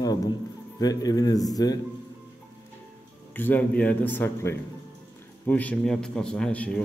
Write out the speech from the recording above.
alın ve evinizde güzel bir yerde saklayın. Bu işlemi yaptıktan sonra her şey